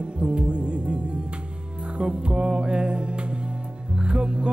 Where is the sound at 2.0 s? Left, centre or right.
Right.